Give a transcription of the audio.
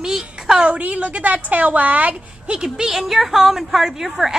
Meet Cody. Look at that tail wag. He could be in your home and part of your forever.